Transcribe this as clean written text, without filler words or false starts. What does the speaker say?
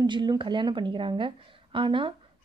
ஜில்லும் கல்யாணம் பண்ணிக்கிறாங்க. ஆனால்